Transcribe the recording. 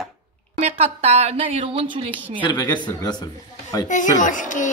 يقطع ناري رونتو لي الشميع. سربي غير سربي سربي. هاي ماشي سربي. مشكل.